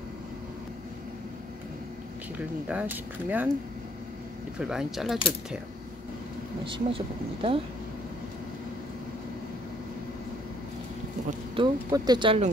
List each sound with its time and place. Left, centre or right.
2.3 s speech: centre
4.6 s speech: centre
6.6 s speech: right
11.2 s speech: centre